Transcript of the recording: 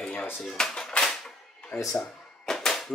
यहाँ से ऐसा।